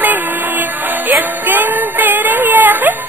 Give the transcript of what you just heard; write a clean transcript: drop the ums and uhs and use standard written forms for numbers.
يا اسكندرية يا.